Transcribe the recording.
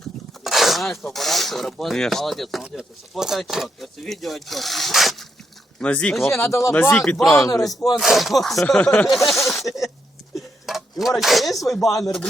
Ты знаешь, папарацци, работает. Конечно. Молодец, молодец. Фотоотчет, видеоотчет. На ЗІК, Подожди, надо на ЗІК відправимо, баннеры блядь. спонсор. Егорыч, есть свой баннер, блядь?